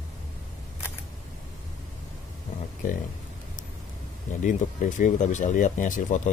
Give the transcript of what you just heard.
Oke, jadi untuk preview kita bisa lihat nih hasil foto.